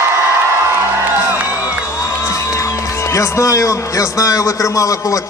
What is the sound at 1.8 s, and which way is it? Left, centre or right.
A man's voice, left.